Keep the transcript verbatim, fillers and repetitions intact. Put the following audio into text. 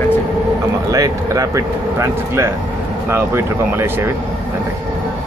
ஆமாம், light rapid டிரான்சிட்டில் நாங்கள் போயிட்டுருக்கோம் மலேசியாவில். நன்றி.